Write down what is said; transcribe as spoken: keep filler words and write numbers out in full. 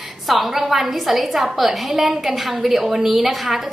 สองรางวัลที่สาลี่จะเปิดให้เล่นกันทางวิดีโอนี้นะคะก็